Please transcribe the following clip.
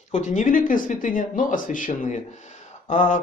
Хоть и не великая святыня, но освящены. А